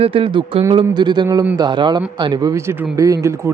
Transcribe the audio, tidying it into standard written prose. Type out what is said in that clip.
ജീവിതത്തിൽ ദുഃഖങ്ങളും ദുരിതങ്ങളും ധാരാളം അനുഭവിച്ചിട്ടുണ്ട് എങ്കിൽ കൂടി.